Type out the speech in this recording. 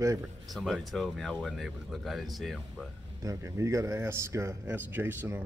Favorite. Somebody told me. I wasn't able to look. I didn't see him, but. Okay, well, you got to ask Jason.